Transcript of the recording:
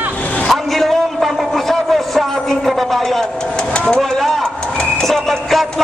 Ang ginawang pambubusabos sa ating kababayan? Wala. Sapagkat